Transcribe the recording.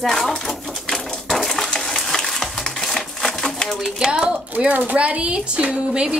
Out. There we go. We are ready to maybe